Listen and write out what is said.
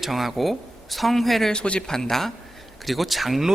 정하고 성회를 소집한다. 그리고 장로.